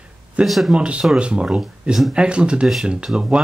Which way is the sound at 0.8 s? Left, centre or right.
Centre.